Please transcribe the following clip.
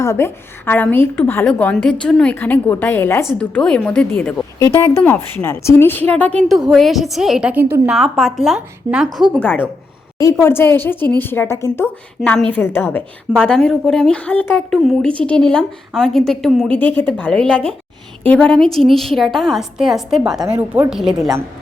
হবে। আর আমি একটু ভালো গন্ধের জন্য এখানে গোটা এলাচ দুটো এর মধ্যে দিয়ে দেবো, এটা একদম অপশনাল। চিনি শিরাটা কিন্তু হয়ে এসেছে, এটা কিন্তু না পাতলা না খুব গাঢ়। এই পর্যায়ে এসে চিনির শিরাটা কিন্তু নামিয়ে ফেলতে হবে। বাদামের উপরে আমি হালকা একটু মুড়ি ছিটিয়ে নিলাম, আমার কিন্তু একটু মুড়ি দিয়ে খেতে ভালোই লাগে। এবার আমি চিনির শিরাটা আস্তে আস্তে বাদামের উপর ঢেলে দিলাম।